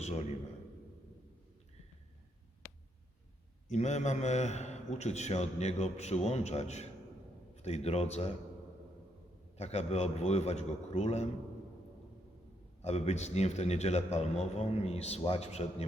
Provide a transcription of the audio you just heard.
Jerozolimy. I my mamy uczyć się od Niego, przyłączać w tej drodze, tak aby obwoływać Go królem, aby być z Nim w tę niedzielę palmową i słać przed Nim.